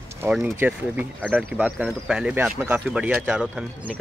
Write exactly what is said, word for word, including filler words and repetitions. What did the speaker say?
और नीचे से भी अडर की बात करें तो पहले भी हाथ में काफ़ी बढ़िया चारों थन निकल।